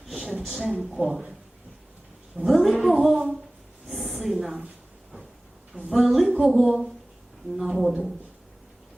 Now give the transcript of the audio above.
Шевченко, великого сина, великого народу.